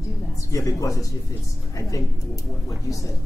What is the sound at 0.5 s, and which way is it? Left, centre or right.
Speech, left.